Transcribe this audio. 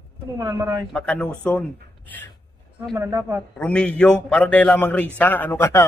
Ano man ang maray? Makanuson. Ano man ang dapat? Romeo, para dai lamang Risa. Ano ka na?